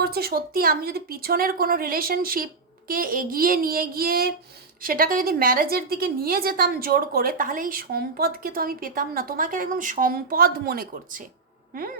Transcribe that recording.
করছে সত্যি আমি যদি পিছনের কোনো রিলেশনশিপকে এগিয়ে নিয়ে গিয়ে সেটাকে যদি ম্যারেজের দিকে নিয়ে যেতাম জোর করে, তাহলে এই সম্পদকে তো আমি পেতাম না। তোমাকে একদম সম্পদ মনে করছে।